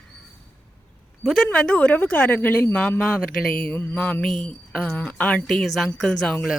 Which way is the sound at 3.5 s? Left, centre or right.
Centre.